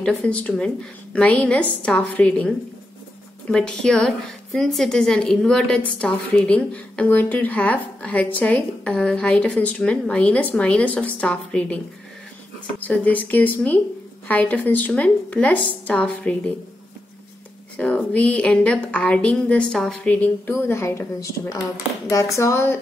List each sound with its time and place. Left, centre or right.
0.2 s a woman's voice: centre
12.8 s a woman's voice: centre
17.7 s a woman's voice: centre
20.4 s a woman's voice: left